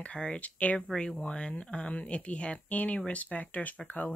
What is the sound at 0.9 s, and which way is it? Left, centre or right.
Speech, centre.